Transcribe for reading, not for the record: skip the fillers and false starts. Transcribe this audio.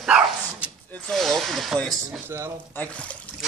It's all over the place. Saddle?